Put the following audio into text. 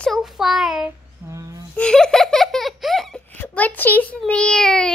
So far. But she's near.